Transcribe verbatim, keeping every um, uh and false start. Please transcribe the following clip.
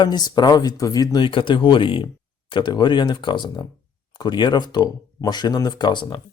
Наявність прав відповідної категорії. Категорія не вказана. Кур'єр авто. Машина не вказана.